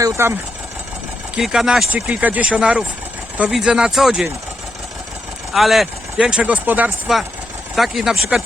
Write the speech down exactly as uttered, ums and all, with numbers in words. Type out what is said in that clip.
Tam kilkanaście, kilkadziesiąt arów to widzę na co dzień. Ale większe gospodarstwa, takie na przykład.